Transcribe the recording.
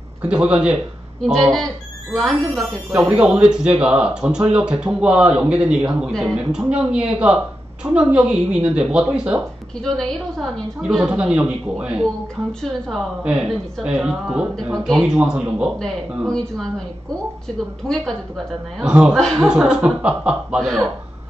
근데 거기가 이제 이제는 완전 바뀔 거예요. 자, 우리가 오늘의 주제가 전철역 개통과 연계된 얘기를 하는 거기 때문에 그럼 청량리역이 이미 있는데 뭐가 또 있어요? 기존에 1호선인 1호선 청량리역이 있고, 예. 있고 경춘선은 있었죠. 예, 있고, 근데 거기에 경의중앙선 이런 거. 네, 경의중앙선 있고 지금 동해까지도 가잖아요. 그렇죠, 그렇죠. 맞아요.